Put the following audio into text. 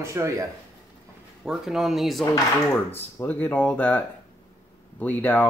I'll show you. Working on these old boards. Look at all that bleed out.